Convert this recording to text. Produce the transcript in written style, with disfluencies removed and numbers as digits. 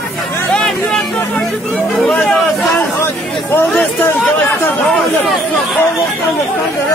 Давай, давай, встань! Полный встань, давай, встань, полный, полный встань, встань.